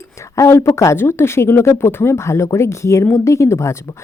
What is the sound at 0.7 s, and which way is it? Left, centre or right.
Speech, left.